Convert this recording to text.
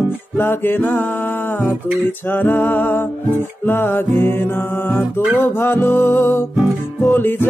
লাগে না তুই ছাড়া, লাগে না তো ভালো কলিজা।